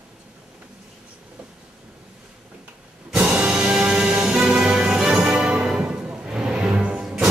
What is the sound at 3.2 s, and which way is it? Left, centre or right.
Music, right.